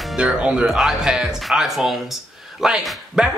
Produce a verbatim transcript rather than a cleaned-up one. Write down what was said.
They're on their iPads, iPhones. Like, back